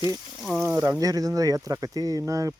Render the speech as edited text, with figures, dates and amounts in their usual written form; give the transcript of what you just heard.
ರಾಮಜಿ ಹರಿದಂದ್ರೆ ಎತ್ತರ ಆಕತಿ ಇನ್ನು.